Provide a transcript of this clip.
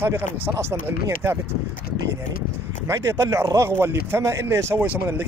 سابقا الحصان أصلا علميا ثابت طبيا يعني ما يقدر يطلع الرغوه اللي بفمه الا يسوي يسمونه.